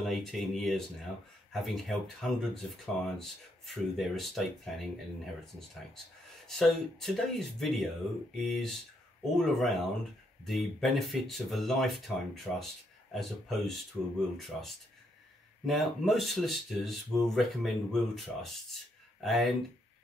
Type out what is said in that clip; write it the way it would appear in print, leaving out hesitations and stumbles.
18 years now, having helped hundreds of clients through their estate planning and inheritance tax. So today's video is all around the benefits of a lifetime trust as opposed to a will trust. Now, most solicitors will recommend will trusts, and